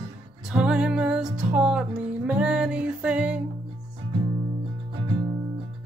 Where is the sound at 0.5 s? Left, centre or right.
Centre.